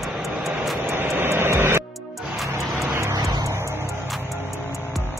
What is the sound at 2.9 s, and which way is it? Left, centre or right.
Vehicle, right.